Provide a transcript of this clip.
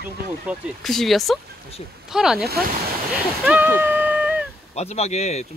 이 정도면 좋았지? 90이었어? 90. 8 아니야, 8? 마지막에 좀.